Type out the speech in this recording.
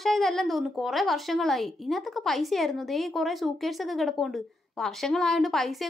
ഇതെല്ലാം തോന്നുന്നു, കുറെ വർഷങ്ങളായി. ഇതിനകത്തൊക്കെ പൈസയായിരുന്നു. ദേ കുറെ സൂക്കേഴ്സ് ഒക്കെ കിടപ്പുണ്ട്. വർഷങ്ങളായോണ്ട് പൈസ.